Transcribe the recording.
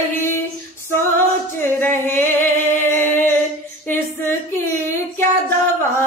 यही सोच रहे, इसकी क्या दवा।